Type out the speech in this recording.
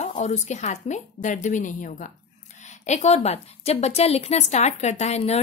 और उसके हाथ में दर्द भी नहीं होगा। एक और बात, जब बच्चा लिखना स्टार्ट करता है।